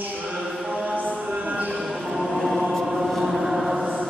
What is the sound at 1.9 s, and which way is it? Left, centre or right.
Music, centre.